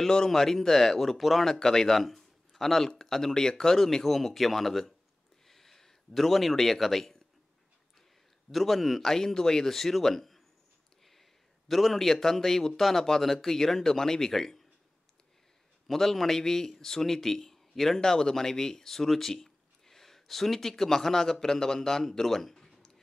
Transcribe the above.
எல்லோரும் அறிந்த ஒரு புராணக் கதைதான். ஆனால் அதனுடைய கரு மிகவும் முக்கியமானது. துருவனினுடைய கதை. துருவன் 5 வயது சிறுவன். துருவனுடைய தந்தை உத்தானபாதனுக்கு 2 மனைவிகள். முதல் மனைவி சுனிதி, இரண்டாவது மனைவி சுருச்சி. சுனிதிக்கு மகனாக பிறந்தவன்தான் துருவன்.